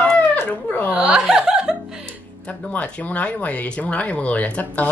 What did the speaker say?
Đúng rồi. Sắp đúng rồi, chị muốn nói, đúng rồi, chị muốn nói cho mọi người là sắp tới.